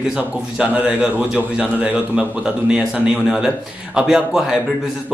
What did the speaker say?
से आपको ऑफिस जाना रहेगा, रोज ऑफिस जाना रहेगा, तो मैं आपको बता दूं नहीं, ऐसा नहीं होने वाला है। अभी आपको हाइब्रिड बेसिस पर।